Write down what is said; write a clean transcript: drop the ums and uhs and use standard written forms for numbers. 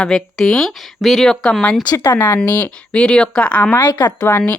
వ్యక్తి వీరి యొక్క మంచితనాన్ని, వీరి యొక్క అమాయకత్వాన్ని.